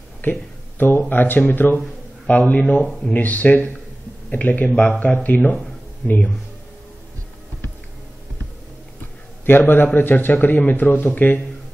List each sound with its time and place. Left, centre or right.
0.2 s a sound: left
1.0 s speech: left
9.5 s speech: left